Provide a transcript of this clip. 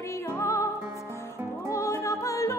Of, borne up.